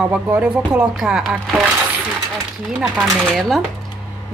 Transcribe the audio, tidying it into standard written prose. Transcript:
Agora eu vou colocar a coxe aqui na panela.